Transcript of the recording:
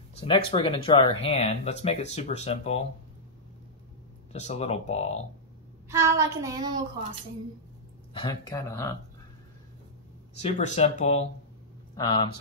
So next we're going to draw her hand. Let's make it super simple. Just a little ball. How like an Animal Crossing. Kind of, huh? Super simple. So